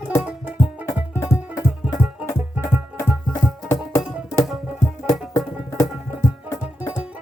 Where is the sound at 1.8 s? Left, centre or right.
Centre.